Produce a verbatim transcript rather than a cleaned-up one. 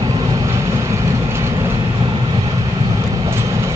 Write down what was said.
(no speech)